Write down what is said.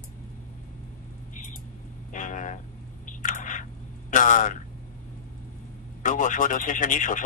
嗯，那如果说刘先生你所说。